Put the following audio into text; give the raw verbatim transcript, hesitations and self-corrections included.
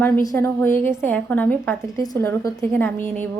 আমার মিশানো হয়ে গেছে। এখন আমি পাতিলটি চুলার উপর থেকে নামিয়ে নেব।